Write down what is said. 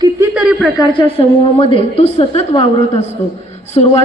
कितीतरी प्रकारच्या समूहामध्ये तो सतत वावरत असतो. सुरुवात.